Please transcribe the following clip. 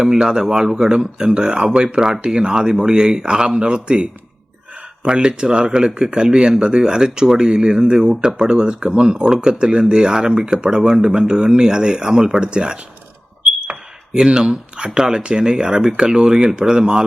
இல்லாத வாழ்வு கெடும் என்ற ஔவை பிராட்டியின் ஆதிமொழியை அகம் நிறுத்தி பள்ளிச்சிறார்களுக்கு கல்வி என்பது அரிச்சுவடியிலிருந்து ஊட்டப்படுவதற்கு முன் ஒழுக்கத்திலிருந்தே ஆரம்பிக்கப்பட வேண்டும் என்று எண்ணி அதை அமுல்படுத்தினார். இன்னும் அட்டாளச்சேனை அரபிக் கல்லூரியில் பிரதம.